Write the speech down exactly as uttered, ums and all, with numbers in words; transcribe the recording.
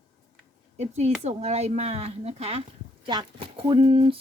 FC ส่งอะไรมานะคะ จากคุณ